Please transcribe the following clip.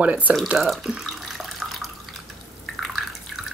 What it soaked up.